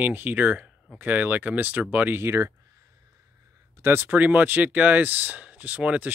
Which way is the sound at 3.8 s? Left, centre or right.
Right.